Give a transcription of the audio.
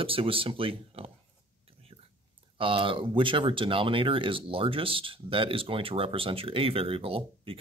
It was simply, whichever denominator is largest, that is going to represent your a variable.